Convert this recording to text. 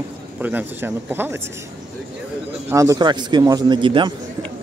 Пройдемо, звичайно, по Галицькій. А до Краківської, може, не дійдемо.